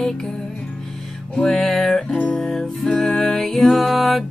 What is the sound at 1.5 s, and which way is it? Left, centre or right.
Music, centre.